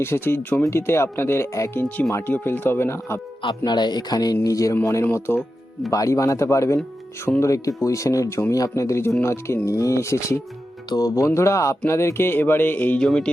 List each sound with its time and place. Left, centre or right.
0.0 s speech: left
2.2 s speech: left
3.4 s speech: left
4.4 s music: left
5.1 s speech: left
5.9 s speech: left
10.8 s music: left
11.3 s speech: left
13.0 s speech: centre